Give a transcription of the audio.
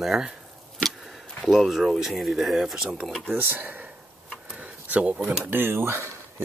There. Gloves are always handy to have for something like this. So what we're going to do